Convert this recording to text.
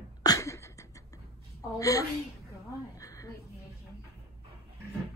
Oh my god. Wait, can you?